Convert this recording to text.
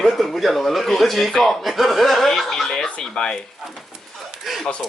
ก็ตึงกูจะลงแล้วกูก็ชี้กล้อง นี้มีเลส4ใบ เข้าสู่